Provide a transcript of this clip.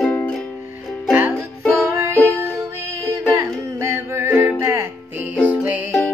I look for you if I'm ever back this way.